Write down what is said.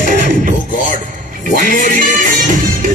Oh God, one more remix.